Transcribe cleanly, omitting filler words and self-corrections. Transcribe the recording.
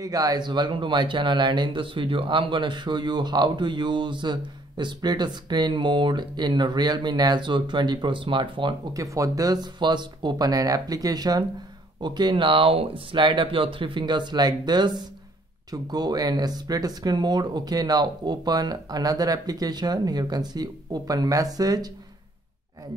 Hey guys, welcome to my channel, and in this video I'm gonna show you how to use split screen mode in Realme Narzo 20 Pro smartphone. Okay, for this, first open an application. Okay, now slide up your three fingers like this to go in a split screen mode. Okay, now open another application. Here you can see open message, and